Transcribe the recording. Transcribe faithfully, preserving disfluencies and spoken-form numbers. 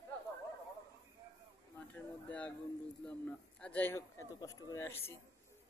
মাঠের মধ্যে আগুন, বুঝলাম না। আর যাই হোক, এত কষ্ট করে আসছি।